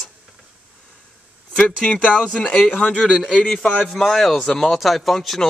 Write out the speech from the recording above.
15,885 miles, a multifunctional